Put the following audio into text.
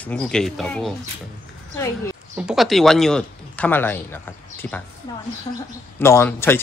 중국에 있다고. เคยเห็น ปกติวันหยุดทำอะไรนะครับที่บ้าน นอน นอนเฉ